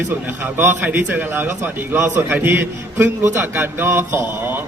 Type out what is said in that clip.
ที่สุดนะครับ ก็ใครที่เจอกันแล้วก็สวัสดีอีกรอบส่วนใครที่เพิ่งรู้จักกันก็ขอ